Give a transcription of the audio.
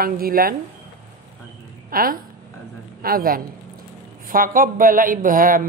Panggilan azan. Faqabbala.